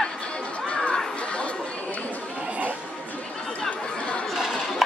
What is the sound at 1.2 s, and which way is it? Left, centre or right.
Chatter, left.